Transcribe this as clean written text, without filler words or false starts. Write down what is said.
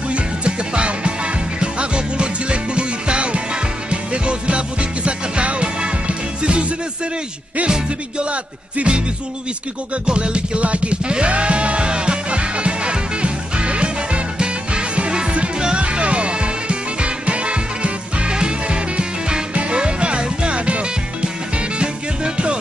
Cu ci acchiappau, a coppu lu gileccu lu jittau, e cosi da buticchi s'accattau. Si susi e si nesci e non si pigghia u latti, si vivi sulu whisky, Coca-Cola e Lucky Lucky. Yeah! Nonno! All right, nonno. Che detto?